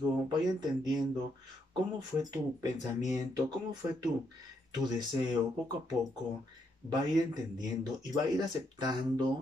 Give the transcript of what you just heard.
Vaya entendiendo cómo fue tu pensamiento, cómo fue tu deseo, poco a poco va a ir entendiendo y va a ir aceptando.